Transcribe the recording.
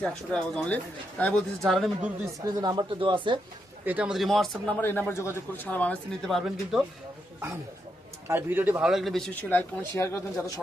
100 টাকা অনলি। তাই বলতেছি, যারা নেবেন দ্রুত স্ক্রিনে যে নাম্বারটা দেওয়া আছে, এটা আমাদের imo WhatsApp number, এই নাম্বার যোগাযোগ করে সারা বাংলাদেশে নিতে পারবেন কিন্তু। আর ভিডিওটি ভালো লাগলে বেশি বেশি like, comment, share করে দেন যাতে।